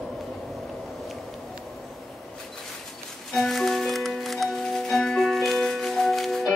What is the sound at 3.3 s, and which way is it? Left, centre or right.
Music, centre.